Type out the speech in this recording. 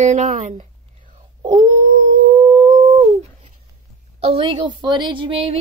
Turn on. Ooh! Illegal footage, maybe?